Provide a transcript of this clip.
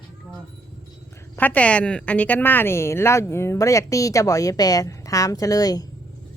พาแต่อันนี้กันมานี่ ลาวบ่ได้อยากตีเจ้าบ่ ยายแปร ถามซะเลย